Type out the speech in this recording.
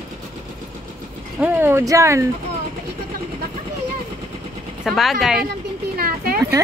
Oo, dyan. Oo, paikot lang, di ba? Kaya yan. Sa bagay. Ang haba ng binti natin.